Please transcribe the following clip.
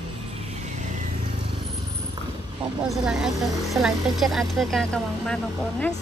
បងប្អូនស្រឡាញ់អាចស្រឡាញ់ពេញចិត្តអាចធ្វើការកម្មង់បានបងប្អូនណា។